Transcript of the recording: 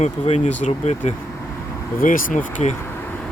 Ми повинні зробити висновки.